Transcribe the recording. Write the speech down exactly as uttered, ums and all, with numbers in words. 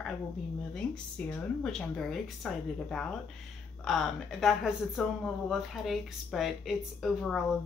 I will be moving soon, which I'm very excited about. Um, that has its own level of headaches, but it's overall a